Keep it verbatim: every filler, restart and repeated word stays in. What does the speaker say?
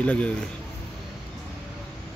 लगे हुए।